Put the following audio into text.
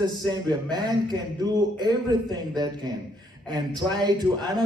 The same way, man can do everything that can and try to